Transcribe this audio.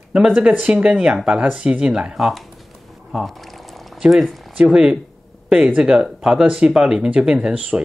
那么这个氢跟氧把它吸进来哈，就会被这个跑到细胞里面就变成水。